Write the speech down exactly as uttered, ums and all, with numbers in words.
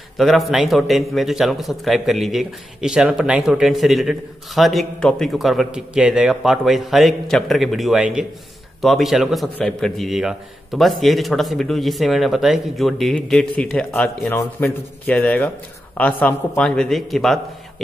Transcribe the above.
तो अगर आप नाइन्थ और टेंथ में तो चैनल को सब्सक्राइब कर लीजिएगा। इस चैनल पर नाइन्थ और टेंथ से रिलेटेड हर एक टॉपिक को कवर किया जाएगा, पार्ट वाइज हर एक चैप्टर के वीडियो आएंगे, तो आप इस चैनल को सब्सक्राइब कर दीजिएगा। तो बस यही था छोटा सा वीडियो जिसमें मैंने बताया कि जो डेट शीट है आज अनाउंसमेंट किया जाएगा आज शाम को पाँच बजे के बाद।